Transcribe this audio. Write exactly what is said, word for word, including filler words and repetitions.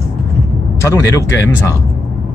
자동으로 내려볼게요. 엠 사.